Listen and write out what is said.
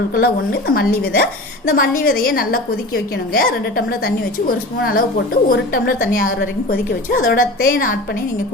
ஒன்று இந்த மல்லி விதை. இந்த மல்லி விதையை நல்லா கொதிக்க வைக்கணுங்க. 2 டம்ளர் தண்ணி வச்சு ஒரு ஸ்பூன் அளவு போட்டு 1 டம்ளர் தண்ணி ஆகிற வரைக்கும் கொதிக்க வச்சு அதோட தேன் ஆட் பண்ணி நீங்கள்.